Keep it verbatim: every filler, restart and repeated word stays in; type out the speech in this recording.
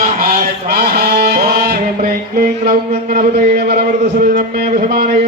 ఓం శ్రీం హ్రీం క్లీం గ్లౌం గణపతయే వరవరద సర్వజనం మే వశమానయ.